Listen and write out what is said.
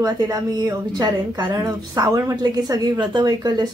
सुरुवातीला मी विचारेन, कारण श्रावण म्हटलं की सगळी व्रतवैकल्य.